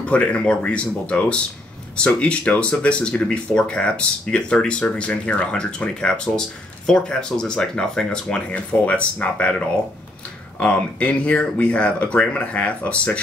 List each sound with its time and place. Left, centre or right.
0.0 s speech: left
10.6 s speech: left